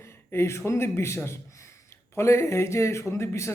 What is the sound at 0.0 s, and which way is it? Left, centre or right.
A man's voice, left.